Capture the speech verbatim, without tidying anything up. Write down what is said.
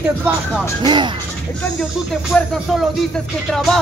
Te paja. En cambio tú te fuerzas, solo dices que trabajas.